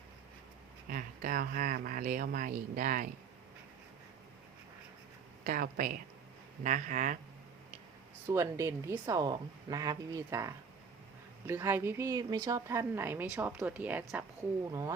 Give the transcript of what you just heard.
อ่ะ95มาแล้วมาอีกได้ 98 นะคะ ส่วนเด่นที่2นะคะพี่ๆจ๋า หรือใครพี่ๆไม่ชอบท่านไหนไม่ชอบตัวที่แอดจับคู่เนาะ